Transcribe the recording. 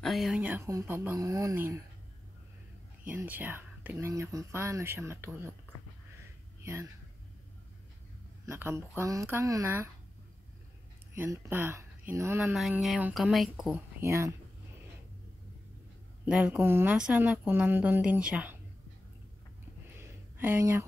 Ayaw niya akong pabangunin. Yan siya. Tignan niyo kung paano siya matulog. Yan. Nakabukangkang na. Yan pa. Inuna na niya yung kamay ko. Yan. Dahil kung nasaan ako, nandun din siya. Ayaw niya.